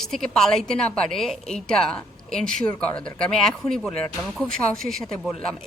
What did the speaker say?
থেকে পালাইতে না পারে, এইটা এনশিওর করা দরকার। আমি এখনই বলে রাখলাম, খুব সাহসের সাথে বললাম।